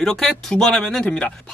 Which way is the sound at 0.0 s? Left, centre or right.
Centre.